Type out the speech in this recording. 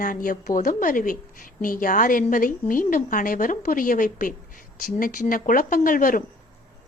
நான் எப்போதும் வருவேன். நீ யார் என்பதை மீண்டும் அனைவரும் புரிய வைப்பேன். சின்ன சின்ன குழப்பங்கள் வரும்.